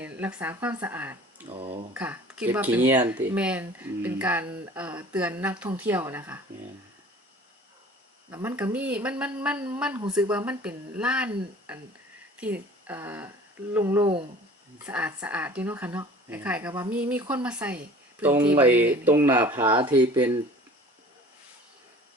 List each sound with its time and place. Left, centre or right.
0.0 s speech: centre
1.5 s speech: centre
1.9 s speech: centre
8.3 s a woman's voice: centre
14.8 s speech: centre